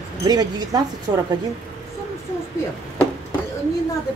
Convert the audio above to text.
Время 19:41. Все, мы все успеем. Не надо.